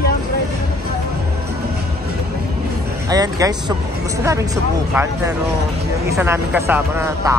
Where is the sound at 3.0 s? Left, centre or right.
Centre.